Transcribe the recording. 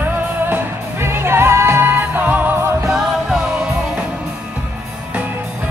Being all alone.